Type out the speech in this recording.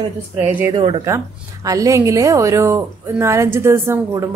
വെച്ച് സ്പ്രേ ചെയ്ത് കൊടുക്കാം. അല്ലെങ്കിൽ ഒരു 4-5 ദിവസം കൂടുമ്പോൾ.